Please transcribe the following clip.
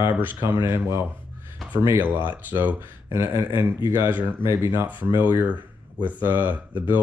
Coming in, well, for me a lot. So, and you guys are maybe not familiar with the build.